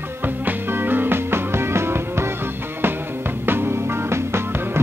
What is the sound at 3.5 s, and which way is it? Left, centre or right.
Music, right.